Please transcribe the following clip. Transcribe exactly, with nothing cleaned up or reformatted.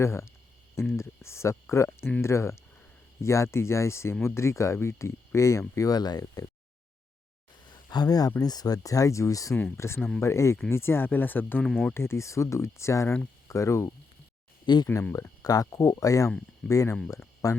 ઇન્દ્ર શક્ર ઇન્દ્ર યાતિ જાય છે. મુદ્રિકા વીંટી. પેયમ પીવાલાયક. હવે આપણે સ્વાધ્યાય જોઈશું. પ્રશ્ન નંબર એક, નીચે આપેલા શબ્દોનું મોટેથી શુદ્ધ ઉચ્ચારણ કરો. એક નંબર, કાકો અયમ. બે નંબર.